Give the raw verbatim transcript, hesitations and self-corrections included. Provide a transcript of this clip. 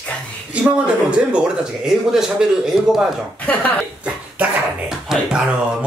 今までの全部俺たちが英語で喋る英語バージョン。だからね、はい。あのもう。